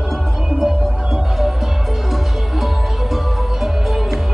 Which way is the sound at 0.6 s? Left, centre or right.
Centre.